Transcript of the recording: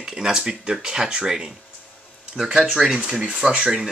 And that's their catch rating. Their catch ratings can be frustrating.